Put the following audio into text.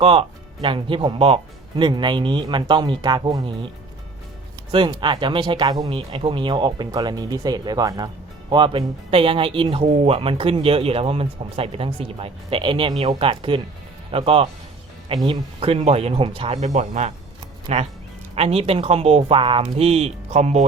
ก็อย่างที่ผมบอกหนึ่งในนี้มันต้องมีการ์ดพวกนี้ ซึ่งอาจจะไม่ใช่การ์ดพวกนี้ไอ้พวกนี้เอาออกเป็นกรณีพิเศษไว้ก่อนเนาะเพราะว่าเป็นแต่ยังไง into อ่ะมันขึ้นเยอะอยู่แล้วเพราะมันผมใส่ไปตั้ง4ใบแต่ไอเนี้ยมีโอกาสขึ้น แล้วก็ อันนี้ขึ้นบ่อยจนผมชาร์จไปบ่อยมาก นะ อันนี้เป็น combo ฟาร์มที่ combo